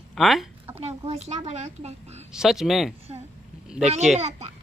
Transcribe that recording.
आए? अपना घोंसला बना के रखता है। सच में? हाँ। देखिए।